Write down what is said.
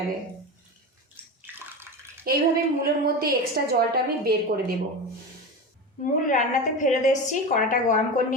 এইভাবে মূলোর মধ্যে এক্সট্রা জলটা আমি বের করে দেব। মূল রান্নাতে ফেরত এসেছি। কড়াটা গরম করে।